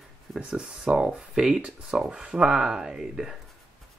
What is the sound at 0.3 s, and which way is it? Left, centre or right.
Speech, centre.